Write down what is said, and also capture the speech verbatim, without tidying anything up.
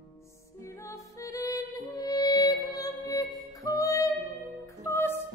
Se la fede negami.